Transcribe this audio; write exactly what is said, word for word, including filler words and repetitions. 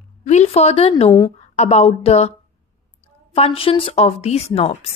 We'll further know about the functions of these knobs.